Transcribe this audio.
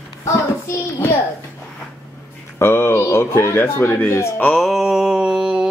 Oh, see, look. Oh, okay, that's what it is. Oh.